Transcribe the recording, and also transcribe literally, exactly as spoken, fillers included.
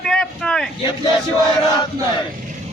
देत नाही. घेतल्याशिवाय राहत नाही.